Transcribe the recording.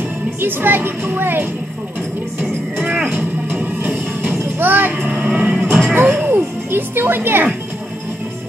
He's sliding away. Come on. Oh, he's doing it.